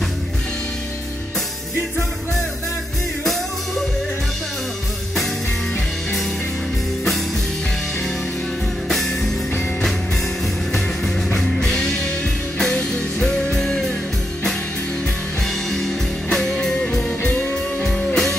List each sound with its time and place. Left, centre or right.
8.8 s music: centre
11.3 s music: centre
13.2 s music: centre
16.3 s music: centre
17.2 s music: left
17.8 s music: centre